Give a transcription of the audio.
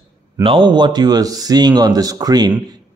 Now what you are seeing on the screen